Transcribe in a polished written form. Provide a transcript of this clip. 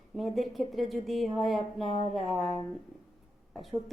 মেয়েদের ক্ষেত্রে যদি হয় আপনার 70।